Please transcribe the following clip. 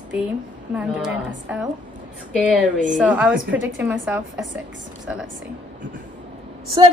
B, Mandarin SL. Scary. So I was predicting myself a 6, so let's see.